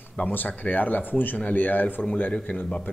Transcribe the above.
Vamos a crear la funcionalidad del formulario que nos va a